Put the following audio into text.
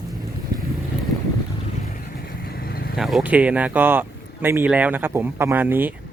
โอเคนะก็ไม่มีแล้วนะครับผมประมาณนี้